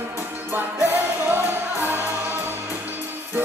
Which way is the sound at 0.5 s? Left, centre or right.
Right.